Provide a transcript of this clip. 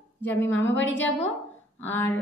যে আমি মামা বাড়ি যাব। আর।